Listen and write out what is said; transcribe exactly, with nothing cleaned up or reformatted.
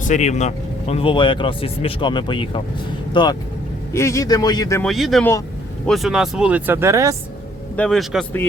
Все рівно. Он Вова якраз із мішками поїхав. Так. І їдемо, їдемо, їдемо. Ось у нас вулиця Д Р С, де вишка стоїть.